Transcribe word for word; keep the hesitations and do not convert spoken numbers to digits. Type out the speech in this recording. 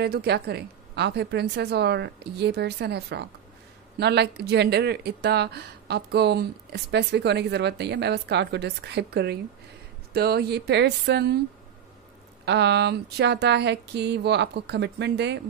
तो क्या करें, आप है प्रिंसेस और ये पर्सन है frog. Not like gender इतना आपको स्पेसिफिक होने की ज़रूरत नहीं है, मैं बस कार्ड को डिस्क्राइब कर रही हूँ। तो ये पर्सन चाहता है कि वो आपको कमिटमेंट दे।